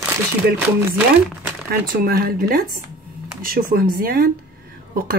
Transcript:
باش يبان لكم مزيان. ها نتوما ها البنات شوفوه مزيان.